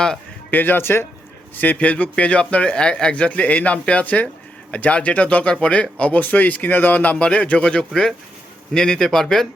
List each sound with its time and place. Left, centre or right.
0.5 s speech: left
1.5 s speech: left; by 9.5 s centre